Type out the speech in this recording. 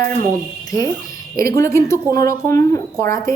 মধ্যে এগুলো কিন্তু কোনো রকম কড়াতে।